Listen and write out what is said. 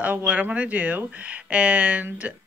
What I'm going to do, and